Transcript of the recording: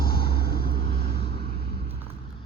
(no speech)